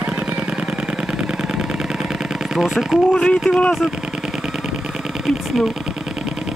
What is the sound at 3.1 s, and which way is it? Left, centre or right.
Speech, centre.